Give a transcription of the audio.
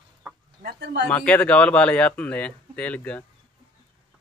మా అక్క అయితే గవలు బాగా చేస్తుంది తేలిగ్గా.